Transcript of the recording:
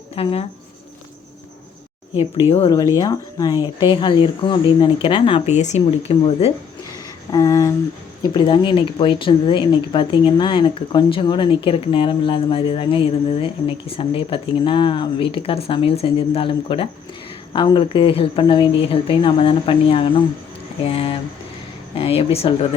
தாங்க. எப்படியோ ஒரு வழியாக நான் 8:15 இருக்கும் அப்படின்னு நினைக்கிறேன். நான் பேசி முடிக்கும்போது இப்படி தாங்க இன்றைக்கி போயிட்டுருந்தது. இன்றைக்கி பார்த்திங்கன்னா எனக்கு கொஞ்சம் கூட நிற்கிறதுக்கு நேரம் இல்லாத மாதிரி தாங்க இருந்தது. இன்றைக்கி சண்டே பார்த்திங்கன்னா வீட்டுக்கார் சமையல் செஞ்சுருந்தாலும் கூட அவங்களுக்கு ஹெல்ப் பண்ண வேண்டிய ஹெல்ப்பையும் நாம் தானே பண்ணி ஆகணும். எப்படி சொல்கிறது?